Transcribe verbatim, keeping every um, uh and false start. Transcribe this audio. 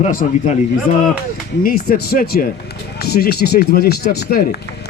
Przepraszam, Witalik, za miejsce trzecie trzydzieści sześć dwadzieścia cztery.